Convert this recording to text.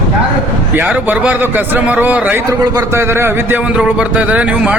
ಯಾರು ಬರಬಾರ್ದು ಕಸ್ಟಮರು. ರೈತರುಗಳು ಬರ್ತಾ ಇದಾರೆ, ಅವಿದ್ಯಾವಂತರುಗಳು ಬರ್ತಾ ಇದಾರೆ. ನೀವು.